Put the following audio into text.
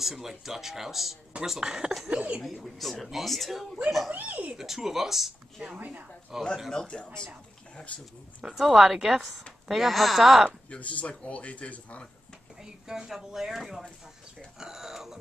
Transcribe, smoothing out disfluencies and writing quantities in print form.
In like Dutch house. Where's the weed? The weed? Us two? Where the weed? The two of us? No, I know. We'll have Oh, never. meltdowns. I know. We can't. Absolutely. That's a lot of gifts. They got hooked up. Yeah, this is like all 8 days of Hanukkah. Are you going double layer or you want me to practice for you?